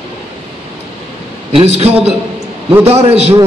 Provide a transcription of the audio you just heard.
And it's called Modares.